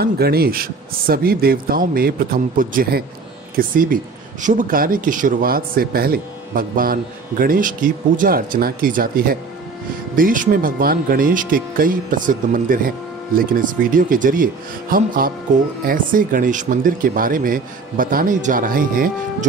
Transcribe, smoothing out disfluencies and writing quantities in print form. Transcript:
गणेश सभी देवताओं में प्रथम पूज्य हैं। किसी भी शुभ कार्य की शुरुआत से पहले भगवान गणेश की पूजा अर्चना की जाती है। देश में भगवान गणेश के कई प्रसिद्ध मंदिर हैं, लेकिन इस वीडियो के जरिए हम आपको ऐसे गणेश मंदिर के बारे में बताने जा रहे हैं जो